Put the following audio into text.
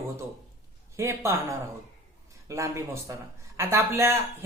होतो हे पाहणार आहोत लांबी मोजताना. आता आपल्या.